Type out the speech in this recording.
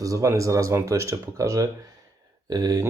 Zaraz Wam to jeszcze pokażę.